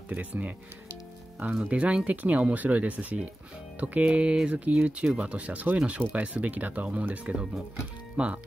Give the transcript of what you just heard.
てですね、デザイン的には面白いですし、時計好き YouTuber としてはそういうのを紹介すべきだとは思うんですけども、まあ、